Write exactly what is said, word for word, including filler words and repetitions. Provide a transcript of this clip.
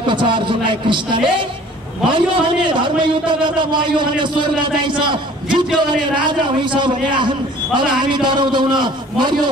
छ अर्जुनलाई कृष्णले मर्यो भने धर्मयुद्ध गर्दा मर्यो भने स्वर्ग जाइन्छ, जित्यो भने राजा हुन्छ भने। अब हामी डराउँदैनौँ, मर्यो।